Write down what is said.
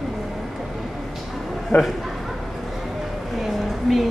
Mi.